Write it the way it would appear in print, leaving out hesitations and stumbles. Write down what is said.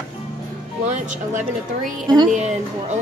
Lunch 11 to 3, and then we're only